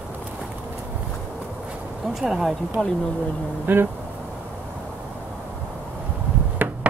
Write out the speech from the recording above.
Don't try to hide. He probably knows we're in here. I know.